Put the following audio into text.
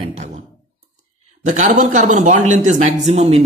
Pentagon. The carbon-carbon bond length is maximum in